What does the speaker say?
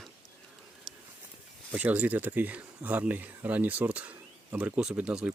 Почав зріти такий гарний ранній сорт абрикосу під назвою.